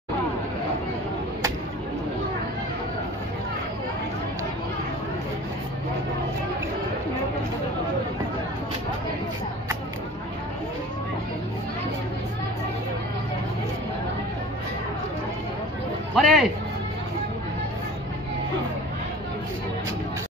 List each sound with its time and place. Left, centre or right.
16.2 s speech: centre